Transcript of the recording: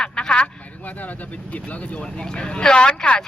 นะคะ หมายถึงว่าถ้าเราจะไปหยิบแล้วก็โยนทิ้ง ร้อนค่ะ